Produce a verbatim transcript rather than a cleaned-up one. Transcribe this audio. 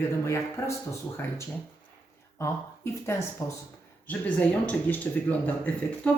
Wiadomo jak prosto, słuchajcie. O, i w ten sposób, żeby zajączek jeszcze wyglądał efektownie.